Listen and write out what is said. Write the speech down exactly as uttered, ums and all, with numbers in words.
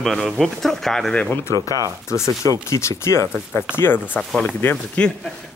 Mano, eu vou me trocar, né, velho? Vou me trocar, ó. Trouxe aqui, ó, o kit aqui, ó. Tá, tá aqui, ó, na sacola aqui dentro, aqui.